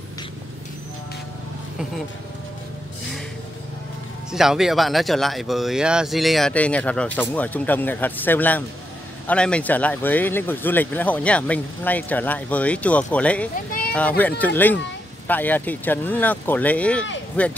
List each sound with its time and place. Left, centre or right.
4.3 s speech: centre
13.7 s a sound: left
13.9 s speech: centre